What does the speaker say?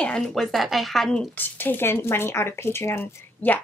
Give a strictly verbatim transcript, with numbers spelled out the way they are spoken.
Was that I hadn't taken money out of Patreon yet.